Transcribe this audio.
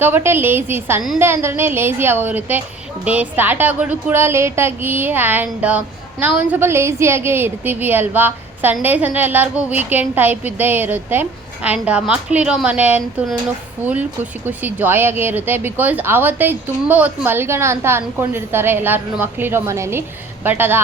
ಸಿಕ್ಕಾಪಟ್ಟೆ lazy. Sunday ಅಂದ್ರೇ lazy ಆಗೋಗಿರುತ್ತೆ. Day start ಆಗೋದು ಕೂಡ ಲೇಟಾಗಿ ಆ್ಯಂಡ್ ನಾವು ಒಂದು ಸ್ವಲ್ಪ ಲೇಝಿಯಾಗೇ ಇರ್ತೀವಿ ಅಲ್ವಾ. ಸಂಡೇಸ್ ಅಂದರೆ ಎಲ್ಲರಿಗೂ ವೀಕೆಂಡ್ ಟೈಪ್ ಇದ್ದೇ ಇರುತ್ತೆ. ಆ್ಯಂಡ್ ಮಕ್ಕಳಿರೋ ಮನೆ ಅಂತೂ ಫುಲ್ ಖುಷಿ ಖುಷಿ ಜಾಯಾಗೇ ಇರುತ್ತೆ. Because ಆವತ್ತೇ ತುಂಬ ಹೊತ್ತು ಮಲ್ಗೋಣ ಅಂತ ಅಂದ್ಕೊಂಡಿರ್ತಾರೆ ಎಲ್ಲರೂ ಮಕ್ಕಳಿರೋ ಮನೇಲಿ. ಬಟ್ ಅದು.